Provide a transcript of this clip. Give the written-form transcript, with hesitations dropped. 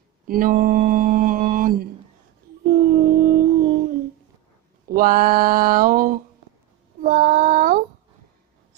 Noon. Noon. Waw. Waw.